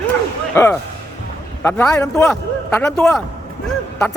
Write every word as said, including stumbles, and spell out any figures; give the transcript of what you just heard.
เออ ตัดซ้ายลำตัว ตัดลำตัว ตัด